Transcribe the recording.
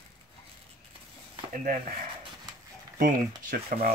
And then, boom, should come out.